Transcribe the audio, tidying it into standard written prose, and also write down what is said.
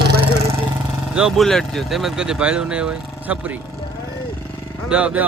જો બુલેટ જો તેમ જ કદી ભાડું નહીં હોય. છપરી બે બે.